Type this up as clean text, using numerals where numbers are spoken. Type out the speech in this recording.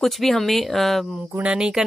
कुछ भी हमें गुणा नहीं करना।